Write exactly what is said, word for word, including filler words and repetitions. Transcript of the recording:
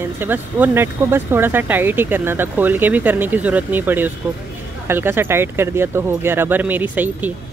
से बस वो नट को बस थोड़ा सा टाइट ही करना था, खोल के भी करने की ज़रूरत नहीं पड़ी उसको, हल्का सा टाइट कर दिया तो हो गया। रबर मेरी सही थी।